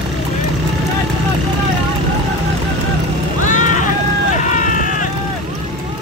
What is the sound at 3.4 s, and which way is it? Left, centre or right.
Vehicle, left.